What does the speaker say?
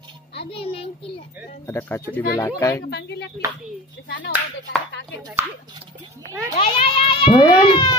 Ada kacu di belakang. Poin.